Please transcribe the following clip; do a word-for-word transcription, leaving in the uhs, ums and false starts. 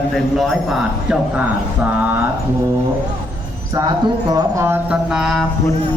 หนึ่งร้อยบาทเจ้าค่ะสาธุ สาธุขอโมทนาคุณ